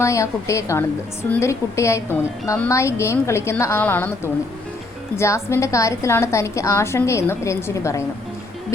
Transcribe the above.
ആ കുട്ടിയെ കാണുന്നത്. സുന്ദരി കുട്ടിയായി തോന്നി. നന്നായി ഗെയിം കളിക്കുന്ന ആളാണെന്ന് തോന്നി. ജാസ്മിന്റെ കാര്യത്തിലാണ് തനിക്ക് ആശങ്കയെന്നും രഞ്ജിനി പറയുന്നു.